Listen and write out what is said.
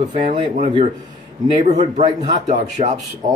Family at one of your neighborhood Brighton hot dog shops.